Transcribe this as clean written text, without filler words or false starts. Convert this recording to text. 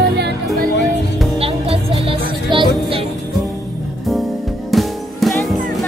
ಆಟೋದಲ್ಲಿ ಬ್ಯಾಂಗಲ್ಸ್ ಎಲ್ಲ ಸಿಗತ್ತೆ. ಫ್ರೆಂಡ್ಸ್.